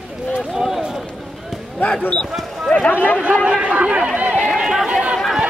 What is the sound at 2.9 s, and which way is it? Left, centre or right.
Speech, left.